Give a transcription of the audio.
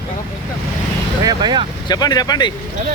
భయ్యా భయ్యా. చెప్పండి చెప్పండి.